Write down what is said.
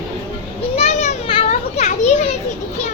কিন্তু আমি আমার মা বাবাকে হারিয়ে ফেলেছি, দেখি।